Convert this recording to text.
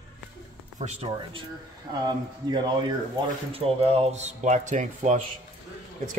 for storage. You got all your water control valves, black tank flush. It's